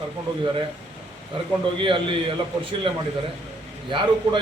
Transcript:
ಕರ್ಕೊಂಡೋಗಿದ್ದಾರೆ. ಕರ್ಕೊಂಡೋಗಿ ಅಲ್ಲಿ ಎಲ್ಲ ಪರಿಶೀಲನೆ ಮಾಡಿದ್ದಾರೆ. ಯಾರು ಕೂಡ.